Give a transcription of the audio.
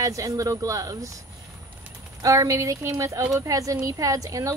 Pads and little gloves. Or maybe they came with elbow pads and knee pads and the